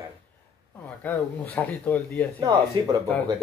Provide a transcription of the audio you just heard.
No, acá uno sale todo el día así. No, sí, pero porque